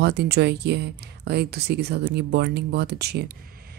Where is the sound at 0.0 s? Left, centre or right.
Right.